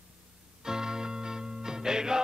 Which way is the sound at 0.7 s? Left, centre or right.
Centre.